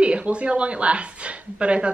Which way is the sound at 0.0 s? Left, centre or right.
Right.